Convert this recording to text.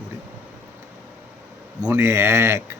মনে এক।